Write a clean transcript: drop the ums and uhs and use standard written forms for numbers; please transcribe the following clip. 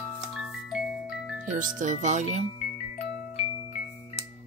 Here's the volume.